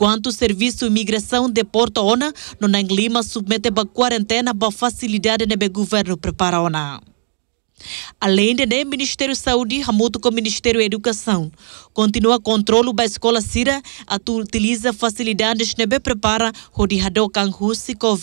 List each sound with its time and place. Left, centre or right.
0.0 s speech: left